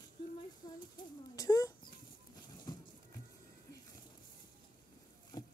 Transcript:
Durma ihtimali. Tüh.